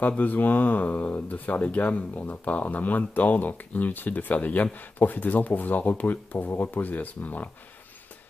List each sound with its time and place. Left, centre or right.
0.2 s speech: left